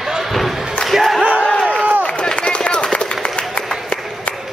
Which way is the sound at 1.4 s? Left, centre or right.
Left.